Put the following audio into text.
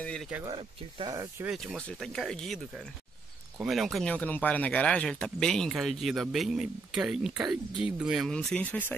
Nele aqui agora, porque ele tá. Deixa eu ver, deixa eu mostrar, ele tá encardido, cara. Como ele é um caminhão que não para na garagem, ele tá bem encardido, ó, bem encardido mesmo. Não sei nem se vai sair.